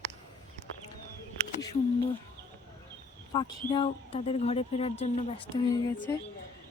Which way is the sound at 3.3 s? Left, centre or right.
Centre.